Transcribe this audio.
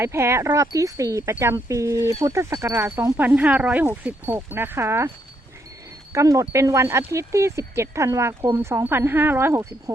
แพะรอบที่ 4 ประจำปีพุทธศักราช 2566 นะคะ กำหนดเป็นวันอาทิตย์ที่ 17 ธันวาคม 2566